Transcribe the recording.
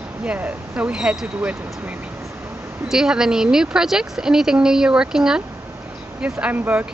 Yeah, so we had to do it in 3 weeks. Do you have any new projects? Anything new you're working on? Yes, I'm working.